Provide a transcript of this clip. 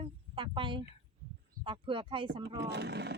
ตักไป ตักเผื่อใครสำรอง